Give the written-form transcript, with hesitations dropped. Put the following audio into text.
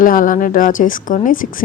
అలానే డ్రా చేసుకొని 6.